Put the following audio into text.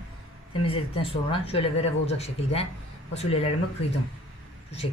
Temizledikten sonra şöyle verev olacak şekilde fasulyelerimi kıydım. Şu şekilde.